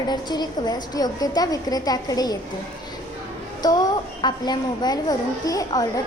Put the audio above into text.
ऑर्डरची रिक्वेस्ट योग्य त्या विक्रेत्याकडे येते. तो आपल्या मोबाईलवरून ती ऑर्डर.